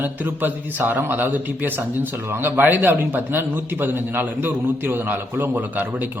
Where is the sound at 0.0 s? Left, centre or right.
Right.